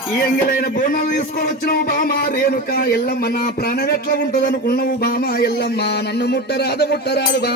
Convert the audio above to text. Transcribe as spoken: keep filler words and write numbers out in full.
ఈ ఎంగిలైన బోనాలు తీసుకొని వచ్చినావు బామ రేణుక ఎల్లమ్మ, నా ప్రాణం ఎట్లా ఉంటదనుకున్నావు బామ ఎల్లమ్మ, నన్ను ముట్టరాదు ముట్టరాదు.